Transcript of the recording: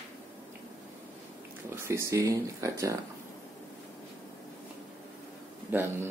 Televisi, ini kaca. Dan